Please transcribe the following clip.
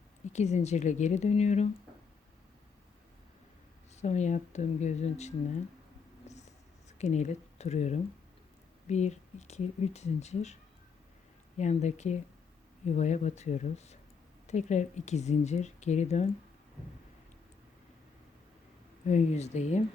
2 zincirle geri dönüyorum. Son yaptığım gözün içinden sık iğne ile tutturuyorum. 1, 2, 3 zincir yandaki yuvaya batıyoruz. Tekrar 2 zincir geri dön. Ön yüzdeyim.